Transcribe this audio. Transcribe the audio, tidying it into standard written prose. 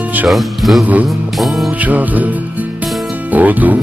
Çatdığım ocağın odu.